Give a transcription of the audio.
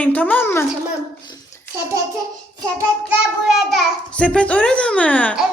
Tamam mı? Tamam. Sepetler burada. Sepet orada mı?